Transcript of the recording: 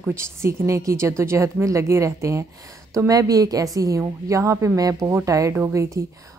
कुछ सीखने की जद्दोजहद में लगे रहते हैं। तो मैं भी एक ऐसी ही हूँ। यहाँ पे मैं बहुत टायर्ड हो गई थी।